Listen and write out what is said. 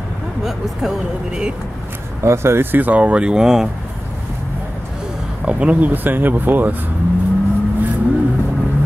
My butt was cold over there. I said these seats are already warm. I wonder who was sitting here before us.